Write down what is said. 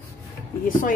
Isso aí.